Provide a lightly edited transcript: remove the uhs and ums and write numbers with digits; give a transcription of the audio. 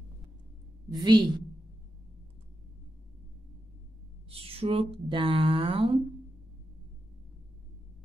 V. Stroke down.